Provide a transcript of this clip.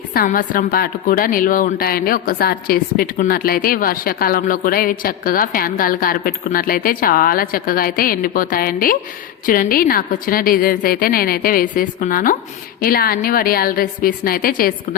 సంవత్సరం పాటు కూడా నిల్వ ఉంటాయండి. ఒక్కసారి చేసి పెట్టుకున్నట్లయితే వర్షాకాలంలో కూడా ఇవి చక్కగా ఫ్యాన్ గాలి కారపెట్టుకున్నట్లయితే చాలా చక్కగా అయితే ఎండిపోతాయండి. చూడండి, నాకు వచ్చిన డిజైన్స్ అయితే నేనైతే వేసేసుకున్నాను. ఇలా అన్ని వడియాల రెసిపీస్ని అయితే చేసుకున్నాను.